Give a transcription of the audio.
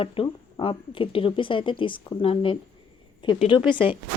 50 rupees అయితే తీసుకున్నాను నేను. 50 రూపీసే.